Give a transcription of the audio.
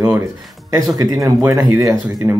Esos que tienen buenas ideas, esos que tienen